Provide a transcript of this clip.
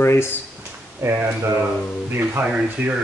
Brace, and the entire interior.